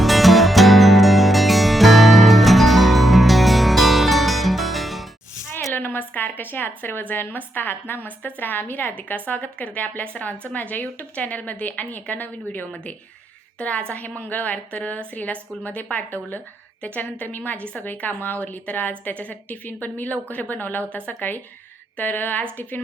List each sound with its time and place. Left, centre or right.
0.0 s music: centre
5.7 s a woman's voice: left